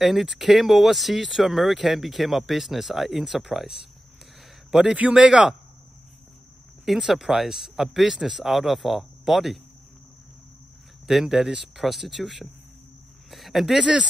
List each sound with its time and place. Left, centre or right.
0.0 s speech: centre
4.6 s a man's voice: centre
5.2 s a man's voice: right
7.0 s speech: centre
11.2 s speech: centre
11.8 s speech: centre